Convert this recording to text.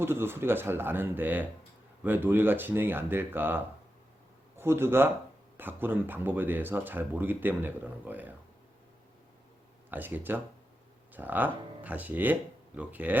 코드도 소리가 잘 나는데 왜 노래가 진행이 안 될까? 코드가 바꾸는 방법에 대해서 잘 모르기 때문에 그러는 거예요. 아시겠죠? 자, 다시 이렇게.